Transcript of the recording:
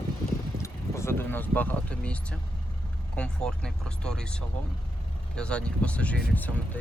Позаду у нас багато місця, комфортний просторий салон. Для задніх пасажирів саме.